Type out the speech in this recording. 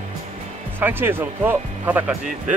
상층에서부터 바닥까지.